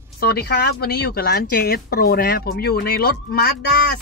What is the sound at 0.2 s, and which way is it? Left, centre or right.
Speech, left.